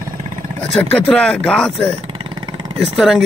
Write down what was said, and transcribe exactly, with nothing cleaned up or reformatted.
अच्छा, कतरा है, घास है, इस तरह की।